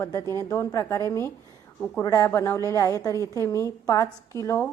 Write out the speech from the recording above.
पद्धतीने दोन प्रकारे मी कुरड्या बनवलेल्या आहे. तर इथे मी 5 किलो.